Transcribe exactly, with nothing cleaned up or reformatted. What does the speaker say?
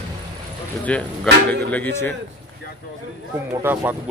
এই যে গাড়ি লেগে লেগেছে, খুব মোটা পাতগুলো।